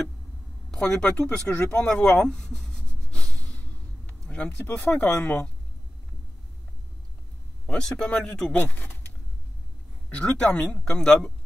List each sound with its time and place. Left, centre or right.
0.7 s speech: centre
2.0 s a sound: centre
4.7 s speech: centre
7.6 s speech: centre
8.7 s a sound: left
10.0 s speech: centre